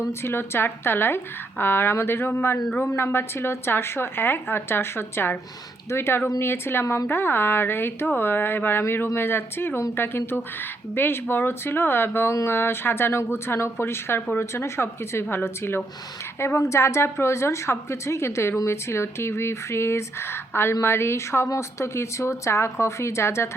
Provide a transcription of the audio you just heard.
ছিল চারতলায়, আর আমাদের room number ছিল 401 আর 404, দুইটা রুম নিয়েছিলাম আমরা। আর এই তো এবার আমি রুমে যাচ্ছি। রুমটা কিন্তু বেশ বড় ছিল এবং সাজানো গুছানো পরিষ্কার পরিচ্ছন্ন সব কিছুই ভালো ছিল এবং যা যা প্রয়োজন সব কিছুই কিন্তু এই রুমে ছিল। টিভি, ফ্রিজ, আলমারি, সমস্ত কিছু, চা কফি যা যা।